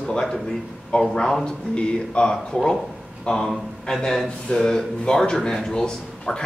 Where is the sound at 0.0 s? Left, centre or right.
Centre.